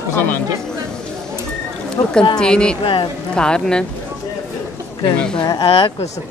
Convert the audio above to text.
Cosa mangia? Croccantini, carne. Questo.